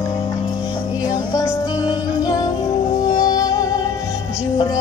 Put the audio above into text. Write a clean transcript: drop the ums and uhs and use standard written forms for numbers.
Yang pastinya.